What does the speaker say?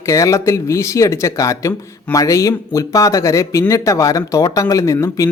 കേരളത്തിൽ വീശിയടിച്ച കാറ്റും മഴയും ഉൽപ്പാദകരെ പിന്നിട്ട വാരം തോട്ടങ്ങളിൽ നിന്നും.